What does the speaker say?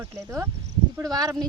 లేదు. ఇప్పుడు వారం.